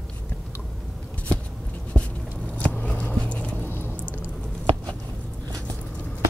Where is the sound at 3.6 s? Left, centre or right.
Left.